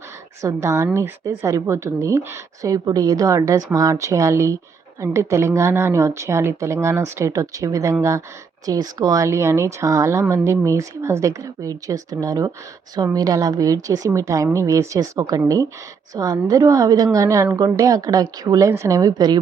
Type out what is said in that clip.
So దాన్ని ఇస్తే సరిపోతుంది. సో ఇప్పుడు ఏదో అడ్రస్ మార్చేయాలి అంటే తెలంగాణ అని వచ్చేయాలి, తెలంగాణ స్టేట్ వచ్చే విధంగా చేసుకోవాలి అని చాలామంది మీ సేవాస్ దగ్గర వెయిట్ చేస్తున్నారు. సో మీరు అలా వెయిట్ చేసి మీ టైంని వేస్ట్ చేసుకోకండి. సో అందరూ ఆ విధంగానే అనుకుంటే అక్కడ క్యూ లైన్స్ అనేవి పెరిగి.